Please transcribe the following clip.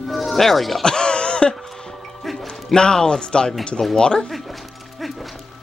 There we go. Now let's dive into the water.